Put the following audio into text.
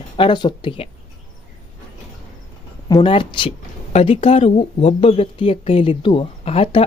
ಅರಸೊತ್ತಿಗೆ, ಮೊನಾರ್ಚಿ. ಅಧಿಕಾರವು ಒಬ್ಬ ವ್ಯಕ್ತಿಯ ಕೈಯಲ್ಲಿದ್ದು ಆತ.